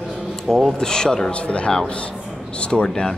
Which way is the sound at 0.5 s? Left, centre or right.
Centre.